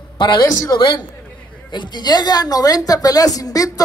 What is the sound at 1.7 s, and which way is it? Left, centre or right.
A woman's voice, left.